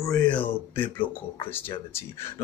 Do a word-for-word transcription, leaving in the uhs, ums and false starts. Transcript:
Real biblical Christianity.